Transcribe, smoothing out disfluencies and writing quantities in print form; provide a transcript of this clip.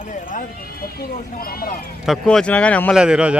తక్కువ వచ్చినా కానీ అమ్మలేదు ఈరోజు.